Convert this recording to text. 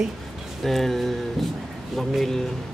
Del 2000.